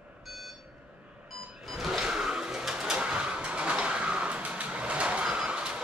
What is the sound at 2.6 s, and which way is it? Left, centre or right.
Vehicle, centre.